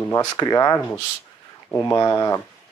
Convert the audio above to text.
Nós criarmos uma